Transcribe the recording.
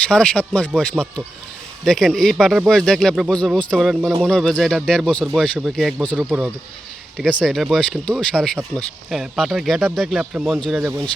7.5 মাস বয়স মাত্র। দেখেন এই পাটার বয়স দেখলে আপনি বুঝতে পারবেন, মানে মনে হবে যে এটা 1.5 বছর বয়স হবে কি 1 বছর উপর হবে, ঠিক আছে। এটার বয়স কিন্তু 7.5 মাস। হ্যাঁ, পাটার গেট আপ দেখলে আপনার মন জুড়ে যাবে।